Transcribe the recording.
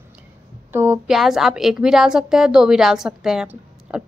तो प्याज आप एक भी डाल सकते हैं, दो भी डाल सकते हैं। और